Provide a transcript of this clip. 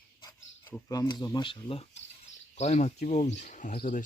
Toprağımız da maşallah kaymak gibi olmuş arkadaşlar.